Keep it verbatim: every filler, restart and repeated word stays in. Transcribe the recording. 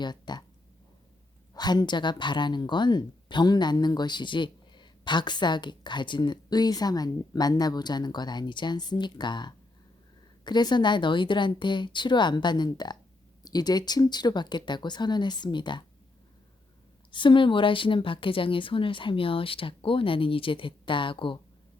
였다. 환자가 바라는 건 병 낫는 것이지 박사학위 가진 의사만 만나보자는 것 아니지 않습니까? 그래서 나 너희들한테 치료 안 받는다. 이제 침 치료 받겠다고 선언했습니다. 숨을 몰아쉬는 박 회장의 손을 살며시 잡고 나는 이제 됐다고.